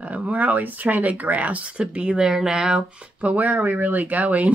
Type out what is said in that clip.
We're always trying to grasp to be there now, but where are we really going?